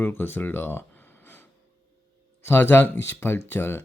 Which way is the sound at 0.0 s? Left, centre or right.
Left.